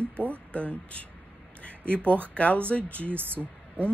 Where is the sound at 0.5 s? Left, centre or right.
Left.